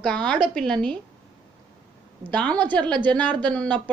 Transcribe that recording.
ఒక ఆడపిల్లని దామచర్ల జనార్దన్ ఉన్నప్పటి.